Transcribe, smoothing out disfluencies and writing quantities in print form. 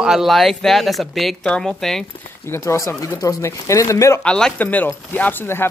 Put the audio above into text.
I like that. That's a big thermal thing. You can throw something. And in the middle, I like the middle. The option to have.